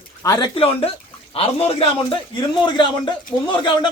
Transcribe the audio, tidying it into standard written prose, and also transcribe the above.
അര കിലോ ഉണ്ട്, 600 ഗ്രാം ഉണ്ട്, 200 ഗ്രാം ഉണ്ട്, 300 ഗ്രാം ഉണ്ട്.